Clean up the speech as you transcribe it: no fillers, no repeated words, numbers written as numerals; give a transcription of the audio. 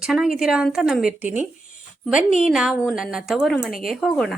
ಚೆನ್ನಾಗಿದ್ದೀರಾ ಅಂತ ನಂಬಿರ್ತೀನಿ. ಬನ್ನಿ, ನಾವು ನನ್ನ ತವರು ಮನೆಗೆ ಹೋಗೋಣ.